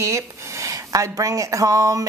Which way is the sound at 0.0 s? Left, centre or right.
Right.